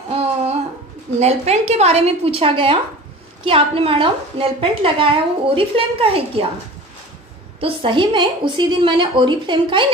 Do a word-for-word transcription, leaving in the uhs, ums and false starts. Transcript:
Nail paint के बारे में पूछा गया कि आपने madam nail paint लगाया वो ओरिफ्लेम का है क्या? तो सही में उसी दिन मैंने ओरिफ्लेम का ही।